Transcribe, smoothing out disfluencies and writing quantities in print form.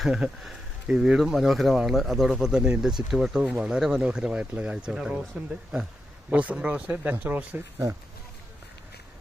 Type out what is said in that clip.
ഈ വീടും മനോഹരമാണ്. അതോടൊപ്പം തന്നെ ഇതിന്റെ ചുറ്റുവട്ടവും വളരെ മനോഹരമായിട്ടുള്ള കാഴ്ച. റോസ് ഉണ്ട്, rose, Dutch rose.